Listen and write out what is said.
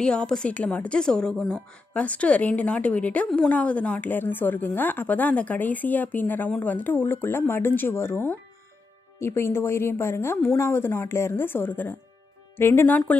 ஆப்போசிட்டில் மடித்து சொருகணும். ஃபஸ்ட்டு 2 நாட்டு விட்டுட்டு மூணாவது நாட்டிலேருந்து சொருகுங்க. அப்போ தான் அந்த கடைசியாக பின்ன ரவுண்ட் வந்துட்டு உள்ளுக்குள்ளே மடிஞ்சு வரும். இப்போ இந்த ஒயரையும் பாருங்கள், மூணாவது நாட்டிலேருந்து சொருகிறேன். 2 நாட்குள்ளே.